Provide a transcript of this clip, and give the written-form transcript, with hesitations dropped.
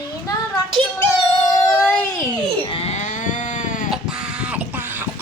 น่ารักจังเลย ไอตาไอตา